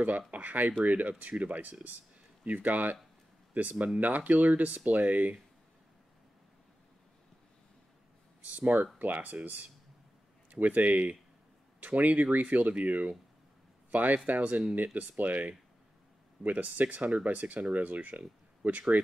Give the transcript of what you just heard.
Of a hybrid of two devices. You've got this monocular display smart glasses with a 20-degree field of view, 5,000 nit display with a 600 by 600 resolution, which creates